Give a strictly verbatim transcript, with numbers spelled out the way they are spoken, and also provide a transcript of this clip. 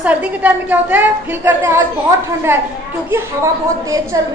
सर्दी के टाइम में क्या होता है, फील करते हैं आज बहुत ठंड है क्योंकि हवा बहुत तेज चल।